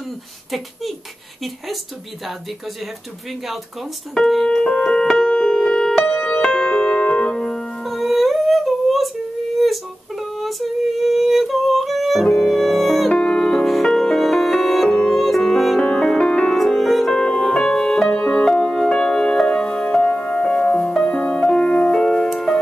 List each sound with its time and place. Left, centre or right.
4.1 s piano: centre
6.0 s music: left
6.4 s music: centre
7.8 s music: centre
9.6 s a sound: centre
11.0 s music: centre
13.1 s music: centre
13.7 s music: centre
16.5 s music: centre